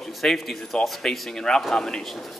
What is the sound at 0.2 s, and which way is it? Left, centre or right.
Speech, centre.